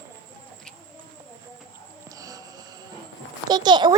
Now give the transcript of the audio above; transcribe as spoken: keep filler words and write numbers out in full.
ကဲကဲ။